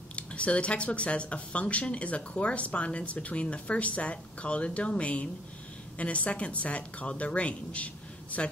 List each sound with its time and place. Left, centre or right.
0.1 s speech: left